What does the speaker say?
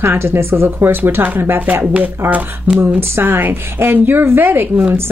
Consciousness, because of course we're talking about that with our moon sign. And your Vedic moon